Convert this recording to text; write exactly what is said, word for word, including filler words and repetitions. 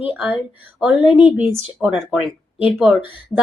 অনলাইনে বীজ অর্ডার করেন। এরপর।